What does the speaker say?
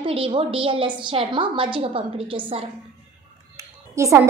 MPDO DLS Sharma మజ్జిగ పంపిణీ చేశారు. ఈ